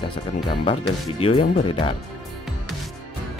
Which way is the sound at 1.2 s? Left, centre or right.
Left.